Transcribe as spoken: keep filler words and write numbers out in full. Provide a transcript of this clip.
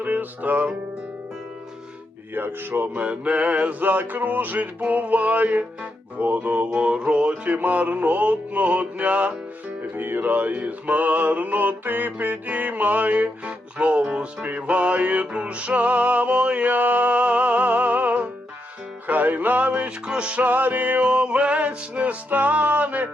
Христа. Якщо мене закружить, буває, в водовороті марнотного дня, віра із марноти підіймає, знову співає душа моя. Хай навіть в кошарі овець не стане.